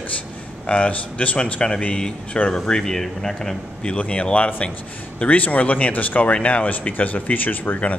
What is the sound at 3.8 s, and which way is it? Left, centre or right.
Speech, left.